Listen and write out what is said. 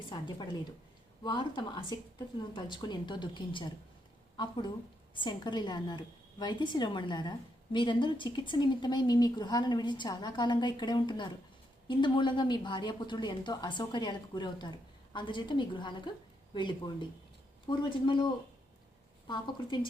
సాధ్యపడలేదు. వారు తమ అశక్తతను తలుచుకుని ఎంతో దుఃఖించారు. అప్పుడు శంకరులు ఇలా అన్నారు, వైద్య శిరోమణులారా, మీరందరూ చికిత్స నిమిత్తమై మీ మీ గృహాలను విడిచి చాలా కాలంగా ఇక్కడే ఉంటున్నారు. ఇందుమూలంగా మీ భార్యాపుత్రులు ఎంతో అసౌకర్యాలకు గురవుతారు. అందుచేత మీ గృహాలకు వెళ్ళిపోండి. పూర్వజన్మలో పాపకృత్యం.